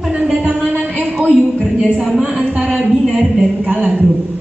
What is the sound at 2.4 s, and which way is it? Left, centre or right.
Speech, right.